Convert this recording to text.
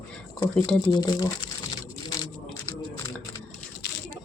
কফিটা দিয়ে দেবো।